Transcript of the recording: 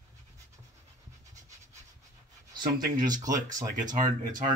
Something just clicks. Like it's hard.